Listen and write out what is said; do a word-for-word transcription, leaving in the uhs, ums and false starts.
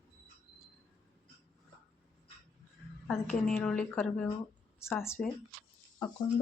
ಅದಕ್ಕೆ ನೀರುಳ್ಳಿ, ಕರಿಬೇವು, ಸಾಸಿವೆ ಹಾಕ್ಕೊಂಡು.